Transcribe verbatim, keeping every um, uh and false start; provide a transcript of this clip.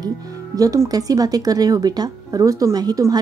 यह तुम कैसी बातें कर रहे हो बेटा, रोज तो मैं ही तुम्हारे।